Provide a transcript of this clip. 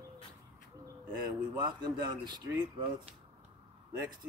And we walk them down the street, both next to